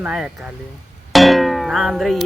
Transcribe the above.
ನಾ ಯಾಕಾಲಿ? ನಾ ಅಂದರೆ.